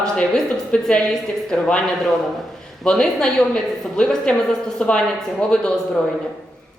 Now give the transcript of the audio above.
Завжди виступ спеціалістів з керування дронами. Вони знайомлять з особливостями застосування цього виду озброєння.